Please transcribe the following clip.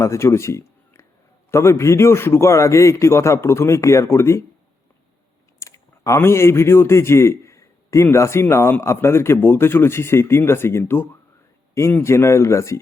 জানাতে চলেছি। তবে ভিডিও শুরু করার আগে একটি কথা প্রথমেই ক্লিয়ার করে দিই। আমি এই ভিডিওতে যে তিন রাশির নাম আপনাদেরকে বলতে চলেছি, সেই তিন রাশি কিন্তু ইন জেনারেল রাশি।